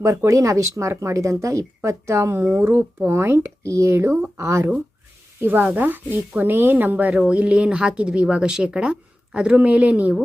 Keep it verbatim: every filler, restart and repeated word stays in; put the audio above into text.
ಬರ್ಕೊಳ್ಳಿ ನಾವು ಎಷ್ಟು ಮಾರ್ಕ್ ಮಾಡಿದಂತ ಇಪ್ಪತ್ತ ಮೂರು ಪಾಯಿಂಟ್ ಏಳು ಆರು. ಇವಾಗ ಈ ಕೊನೆ ನಂಬರು ಇಲ್ಲೇನು ಹಾಕಿದ್ವಿ ಇವಾಗ ಶೇಕಡ, ಅದ್ರ ಮೇಲೆ ನೀವು.